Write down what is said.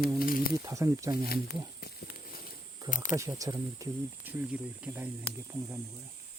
경우는 잎이 다섯 잎장이 아니고 그 아카시아처럼 이렇게 잎 줄기로 이렇게 나 있는 게 봉삼이고요.